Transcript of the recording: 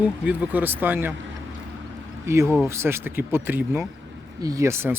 Від використання, і його все ж таки потрібно і є сенс.